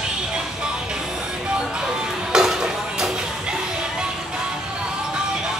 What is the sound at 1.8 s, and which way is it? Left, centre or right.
Music, centre.